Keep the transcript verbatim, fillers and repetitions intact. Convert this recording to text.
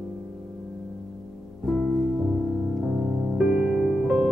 (no speech)